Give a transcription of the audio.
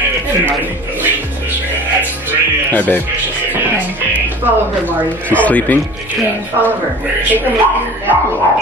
Hi, babe. Follow her, Marty. She's sleeping? Yeah. Follow her. Take a look.